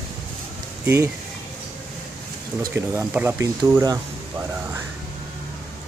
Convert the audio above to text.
Y son los que nos dan para la pintura, para